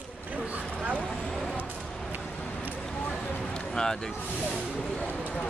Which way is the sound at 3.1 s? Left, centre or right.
Centre.